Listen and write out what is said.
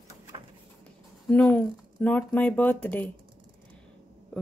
No, not my birthday.